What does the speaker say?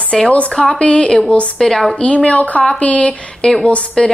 Sales copy, it will spit out email copy, it will spit